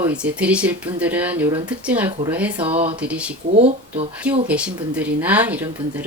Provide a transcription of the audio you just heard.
이제 들이실 분들은 이런 특징을 고려해서 들이시고, 또 키우고 계신 분들이나 이런 분들은